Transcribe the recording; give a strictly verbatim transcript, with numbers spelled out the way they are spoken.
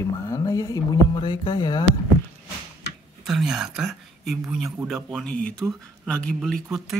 Mana ya ibunya mereka ya? Ternyata ibunya kuda poni itu lagi beli kute.